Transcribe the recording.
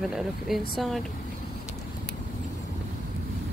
A little look at the inside.